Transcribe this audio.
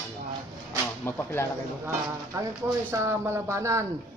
Oh, magpakilala kayo, boss. Kami po ay sa Malabanan.